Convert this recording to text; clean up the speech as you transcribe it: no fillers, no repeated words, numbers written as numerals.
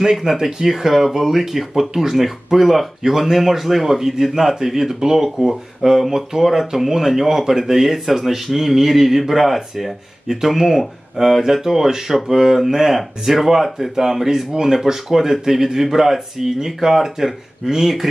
На таких великих потужних пилах його неможливо від'єднати від блоку мотора, тому на нього передається в значній мірі вібрація. І тому для того, щоб не зірвати там різьбу, не пошкодити від вібрації ні картер, ні